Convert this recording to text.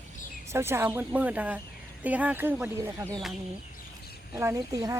เช้าเช้ามืดๆนะคะตี 5:30พอดีเลยค่ะเวลานี้ ตี 5